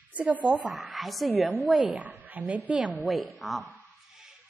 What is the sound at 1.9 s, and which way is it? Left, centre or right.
Speech, right.